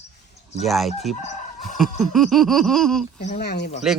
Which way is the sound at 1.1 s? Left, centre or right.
Centre.